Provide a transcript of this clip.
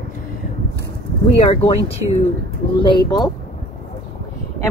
We are going to label, and